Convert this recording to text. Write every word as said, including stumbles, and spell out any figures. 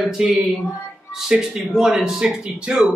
seventeen sixty-one and sixty-two.